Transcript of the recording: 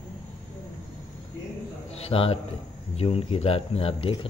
7 जून की रात में आप देख।